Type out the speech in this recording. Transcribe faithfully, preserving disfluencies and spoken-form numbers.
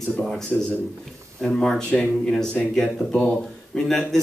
Boxes and, and marching, you know, saying, "Get the bull." I mean, that this.